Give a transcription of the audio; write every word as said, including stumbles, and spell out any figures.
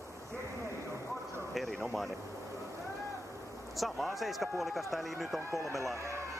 Erinomainen. Samaa seiskapuolikasta, eli nyt on kolmella.